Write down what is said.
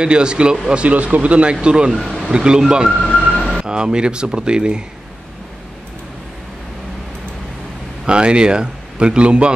Di osiloskop itu naik turun, bergelombang. Nah, mirip seperti ini. Nah, ini ya, bergelombang.